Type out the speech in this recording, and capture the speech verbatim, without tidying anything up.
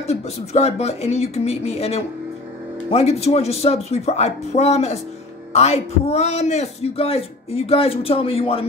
The subscribe button, and then you can meet me. And then when I get to two hundred subs, we pro I promise, I promise you guys, you guys were telling me you want to